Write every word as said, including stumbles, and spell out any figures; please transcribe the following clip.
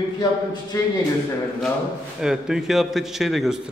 Dünkü yaptığım çiçeği niye göstermedin abi? Evet, dünkü yaptığı çiçeği de göster.